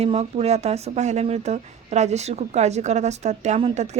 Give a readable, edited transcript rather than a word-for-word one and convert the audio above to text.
मग पुढे आता असं पाहायला मिळतं, राजश्री खूप काळजी करत असतात. त्या म्हणतात की